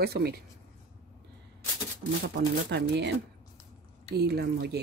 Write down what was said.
Eso, miren. Vamos a ponerlo también. Y las mollejas.